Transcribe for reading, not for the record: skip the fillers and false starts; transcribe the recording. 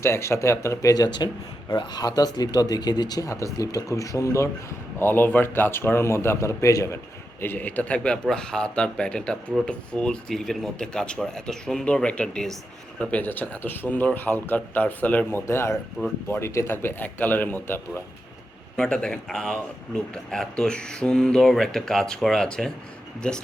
একসাথে আপনারা পেয়ে যাচ্ছেন। আর হাতার স্লিপটাও দেখিয়ে দিচ্ছি, হাতার স্লিপটা খুব সুন্দর অল ওভার কাজ করার মধ্যে আপনারা পেয়ে যাবেন। এই যে এটা থাকবে আপনার হাতার প্যাটার্নটা পুরোটা ফুল স্লিভের মধ্যে কাজ করা, এত সুন্দর একটা ড্রেস আপনারা পেয়ে যাচ্ছেন, এত সুন্দর হালকা টার্সেলের মধ্যে, আর পুরো বডিতে থাকবে এক কালারের মধ্যে। আপনারা ওনাটা দেখেন, লুকটা এত সুন্দর একটা কাজ করা আছে, জাস্ট।